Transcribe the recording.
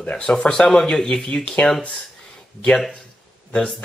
There. So for some of you, if you can't get this